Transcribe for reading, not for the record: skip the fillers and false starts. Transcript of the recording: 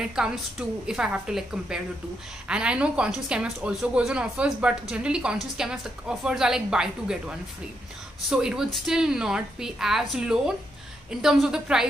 It comes to if I have to like compare the two. And I know Conscious Chemist also goes on offers, but generally Conscious Chemist offers are like buy two get one free, so it would still not be as low in terms of the price.